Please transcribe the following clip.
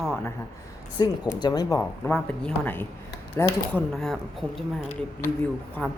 นะฮะ ซึ่งผมจะไม่บอกว่าเป็นยี่ห้อไหน แล้วทุกคนนะฮะ ผมจะมารีวิวความ